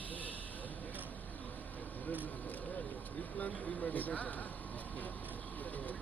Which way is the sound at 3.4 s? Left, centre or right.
Left.